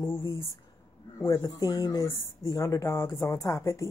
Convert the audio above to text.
Movies where the theme is the underdog is on top at the